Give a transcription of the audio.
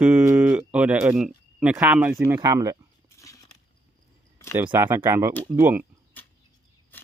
คือเอิ้นแมงคาม มันสิแมงคามแหละ แต่ภาษาทางการว่าด้วง